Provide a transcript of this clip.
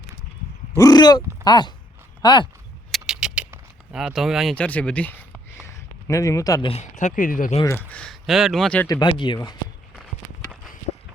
હુર્ર. હા હા હા, તો હવે અહીંયા ચરશે બધી. નદી ઉતાર દે, થકવી દીધો ધોરડો. હે ડુઆથી હેઠ ભાગીએ હવે.